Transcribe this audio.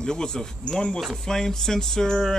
One was a flame sensor.